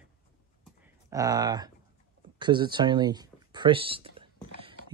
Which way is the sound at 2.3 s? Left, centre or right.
Centre.